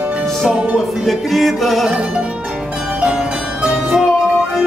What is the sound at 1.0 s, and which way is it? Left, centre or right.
Music, centre.